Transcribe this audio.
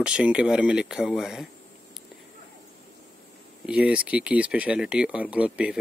सिंह के बारे में लिखा हुआ है। ये इसकी की स्पेशलिटी और ग्रोथ बिहेवियर।